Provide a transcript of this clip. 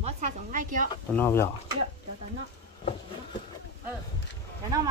Nó bây giờ.